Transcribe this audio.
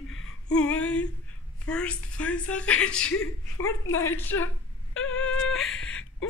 Уай, first place ахъачи Fortnite.